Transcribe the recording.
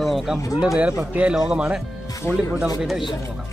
നോക്കാം. ഉള്ളിൽ വേറെ പ്രത്യേക ലോകമാണ്. ഉള്ളിൽ പോയിട്ട് നമുക്ക് ഇതിന്റെ വിശേഷം നോക്കാം.